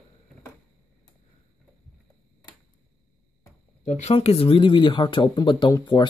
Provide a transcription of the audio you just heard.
The trunk is really, really hard to open, but don't force.